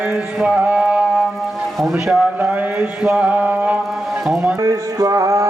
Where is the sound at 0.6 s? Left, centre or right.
Centre.